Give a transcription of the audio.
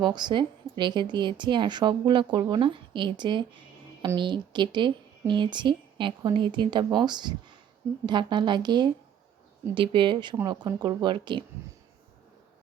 বক্সে রেখে দিয়েছি। আর সবগুলো করব না, এই যে আমি কেটে নিয়েছি। এখন এই তিনটা বক্স ঢাকনা লাগিয়ে ডিপে সংরক্ষণ করব আর কি।